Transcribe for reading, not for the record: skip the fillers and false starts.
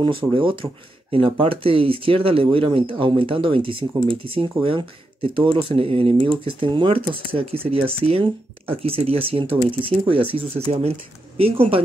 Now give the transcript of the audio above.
Uno sobre otro. En la parte izquierda le voy a ir aumentando 25 en 25, vean, de todos los enemigos que estén muertos. O sea, aquí sería 100, aquí sería 125 y así sucesivamente. Bien, compañeros.